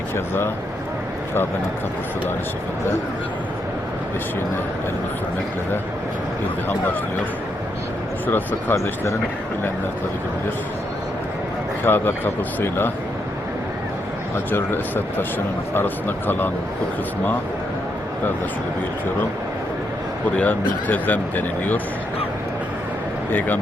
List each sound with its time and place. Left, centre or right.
8.3 s speech: left
8.7 s speech: left
11.8 s speech: left
14.5 s speech: left
20.4 s speech: left